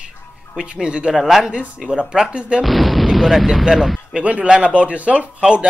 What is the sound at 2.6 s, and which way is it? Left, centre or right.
Speech, centre.